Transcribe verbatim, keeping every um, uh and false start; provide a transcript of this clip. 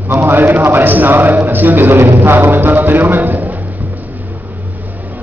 Vamos a ver que nos aparece la barra de depuración que yo les estaba comentando anteriormente.